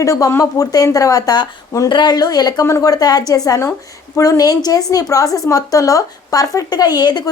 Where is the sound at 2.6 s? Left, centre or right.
Left.